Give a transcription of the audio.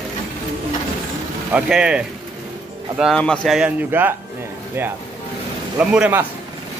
Oke, ada Mas Yayan juga. Nih, lihat. Lembur ya Mas.